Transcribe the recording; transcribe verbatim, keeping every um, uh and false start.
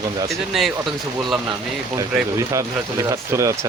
এই জন্য অত কিছু বললাম না আমি, বন্ধুরাই বলুক, রিফাত বন্ধুরা চলে যাচ্ছে। রিফাত চলে যাচ্ছে।